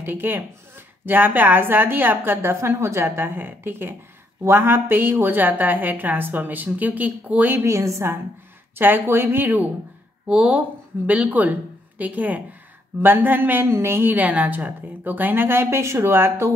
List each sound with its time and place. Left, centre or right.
0.0 s a woman's voice: right
7.5 s a woman's voice: right
8.7 s a woman's voice: right
10.2 s a woman's voice: centre; by 16.5 s right